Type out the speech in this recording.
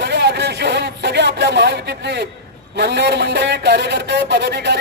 सगळे अग्रेसिव्ह होऊन सगळे आपल्या महायुतीतली मान्यवर मंडळी, कार्यकर्ते, पदाधिकारी.